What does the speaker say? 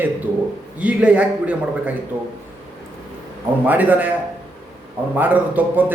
ಇತ್ತು, ಈಗಲೇ ಯಾಕೆ ವಿಡಿಯೋ ಮಾಡಬೇಕಾಗಿತ್ತು? ಅವ್ನು ಮಾಡಿದಾನೆ, ಅವ್ನು ಮಾಡಿರೋದು ತಪ್ಪು ಅಂತ.